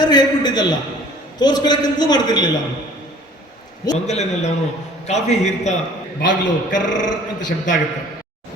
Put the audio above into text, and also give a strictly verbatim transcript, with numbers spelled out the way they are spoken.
ಯಾರು ಹೇಳ್ಬಿಟ್ಟಿದ್ದಲ್ಲ, ತೋರ್ಸ್ಕೊಳಕ್ಕಂತಲೂ ಮಾಡ್ತಿರ್ಲಿಲ್ಲ ಅವನು. ಬಂಗಲೆನಲ್ಲಿ ಅವನು ಕಾಫಿ ಹೀರ್ತಾ ಬಾಗಿಲು ಕರ್ರ್ ಅಂತ ಶಬ್ದ ಆಗುತ್ತೆ.